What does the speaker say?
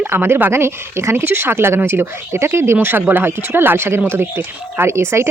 আমাদের বাগানে এখানে কিছু শাক লাগানো হয়েছিল, এটাকে ডেমো শাক বলা হয়, কিছুটা লাল শাকের মতো দেখতে। আর এ সাইডে।